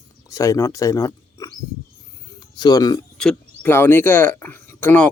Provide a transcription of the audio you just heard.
ใส่น็อตใส่น็อต ส่วนชุดเพลานี้ก็ข้างนอก